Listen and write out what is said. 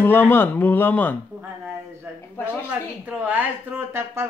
Muhlaman, muhlaman. Muhlama ki τρώω, ας τρώω τα.